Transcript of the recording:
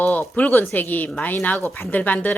붉은색이 많이 나고 반들반들.